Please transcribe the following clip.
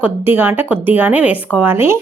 కొద్దిగా అంటే కొద్దిగానే వేసుకోవాలి.